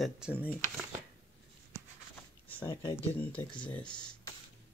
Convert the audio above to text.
Said to me. It's like I didn't exist.